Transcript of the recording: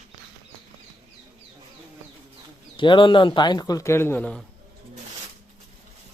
ಕೇಳೋಣ, ಒಂದು ಪಾಯಿಂಟ್ಗಳು ಕೇಳಿದ್ ನಾನು.